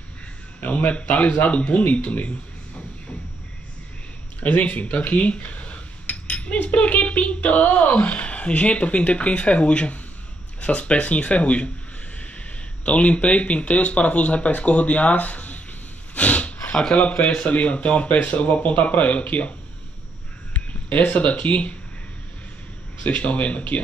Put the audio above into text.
É um metalizado bonito mesmo. Mas enfim, tá aqui. Mas pra que pintou? Gente, eu pintei porque enferruja. Essas pecinhas enferrujam. Então limpei, pintei os parafusos vai para escorro de aço. Aquela peça ali, ó, tem uma peça, eu vou apontar para ela aqui, ó. Essa daqui, vocês estão vendo aqui, ó.